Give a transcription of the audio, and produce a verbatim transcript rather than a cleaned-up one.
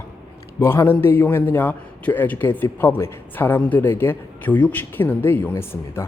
뭐 하는데 이용했느냐? To educate the public. 사람들에게 교육시키는데 이용했습니다.